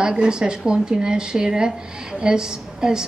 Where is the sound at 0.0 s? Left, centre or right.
Centre.